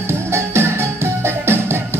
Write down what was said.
(no speech)